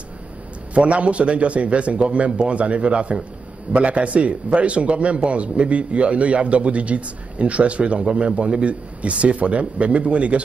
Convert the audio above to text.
For now, most of them just invest in government bonds and every other thing. But like I say, very soon government bonds, maybe you have double digits interest rate on government bonds, maybe it's safe for them. But maybe when it gets